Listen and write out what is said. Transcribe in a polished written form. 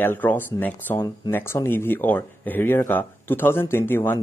Altroz, Nexon, Nexon EV और Harrier का 2021।